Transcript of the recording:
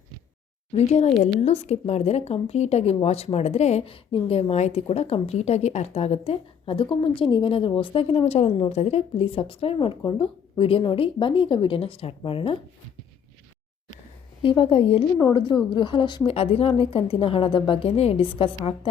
ವಿಡಿಯೋನ ಎಲ್ಲೂ ಸ್ಕಿಪ್ ಮಾಡದಿರ ಕಂಪ್ಲೀಟಾಗಿ ವಾಚ್ ಮಾಡಿದ್ರೆ ನಿಮಗೆ ಮಾಹಿತಿ ಕೂಡ ಕಂಪ್ಲೀಟಾಗಿ ಅರ್ಥ ಆಗುತ್ತೆ. ಅದಕ್ಕೂ ಮುಂಚೆ ನೀವೇನಾದರೂ ಹೊಸದಾಗಿ ನಮ್ಮ ಚಾನಲ್ ನೋಡ್ತಾ ಇದ್ದರೆ ಪ್ಲೀಸ್ ಸಬ್ಸ್ಕ್ರೈಬ್ ಮಾಡಿಕೊಂಡು ವಿಡಿಯೋ ನೋಡಿ. ಬನ್ನಿ, ಈಗ ವಿಡಿಯೋನ ಸ್ಟಾರ್ಟ್ ಮಾಡೋಣ. ಇವಾಗ ಎಲ್ಲಿ ನೋಡಿದ್ರೂ ಗೃಹಲಕ್ಷ್ಮಿ 16ನೇ ಕಂತಿನ ಹಣದ ಬಗ್ಗೆನೇ ಡಿಸ್ಕಸ್ ಆಗ್ತಾ.